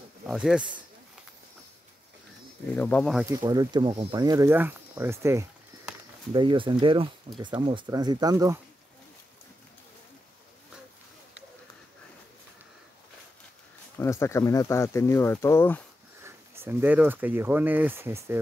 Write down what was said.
Así es. Y nos vamos aquí con el último compañero ya, por este bello sendero que estamos transitando. Bueno, esta caminata ha tenido de todo: senderos, callejones,